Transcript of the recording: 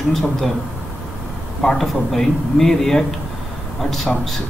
Of the part of a brain may react at some